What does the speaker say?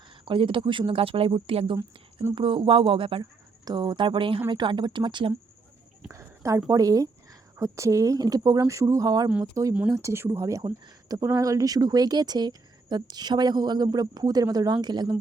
কলেজের ভেতরটা খুবই সুন্দর, গাছপালায় ভর্তি একদম, একদম পুরো ওয়াও ওয়াও ব্যাপার। তো তারপরে আমরা একটু আড্ডা ফাড্ডা মারছিলাম। তারপরে হচ্ছে এদিকে প্রোগ্রাম শুরু হওয়ার মতোই মনে হচ্ছে যে শুরু হবে এখন। তো প্রোগ্রাম অলরেডি শুরু হয়ে গিয়েছে। তো সবাই দেখো একদম পুরো ভূতের মতো রং খেলে একদম।